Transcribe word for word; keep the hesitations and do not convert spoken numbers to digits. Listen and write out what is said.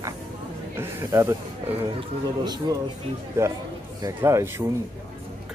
Er hatte, äh, Jetzt muss er noch Schuhe ausziehen. Ja, ja klar, ist schon.